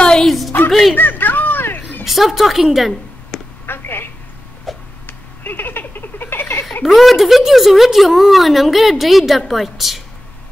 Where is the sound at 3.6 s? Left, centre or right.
Left.